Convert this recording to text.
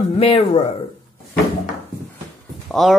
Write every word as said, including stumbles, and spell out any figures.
Mirror. All